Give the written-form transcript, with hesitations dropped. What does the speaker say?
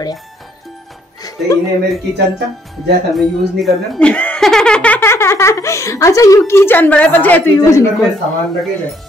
बढ़िया। तो इन्हें मेरे किचन चा जैसा मैं यूज नहीं करना। अच्छा, you kitchen बड़े पर जे तू यूज नहीं कर। सामान रखे जाए।